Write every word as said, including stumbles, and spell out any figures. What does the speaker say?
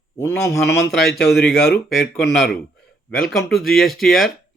ఉన్నం హనుమంతరాయ చౌదరి గారు పేర్కొన్నారు. Welcome to G S T R.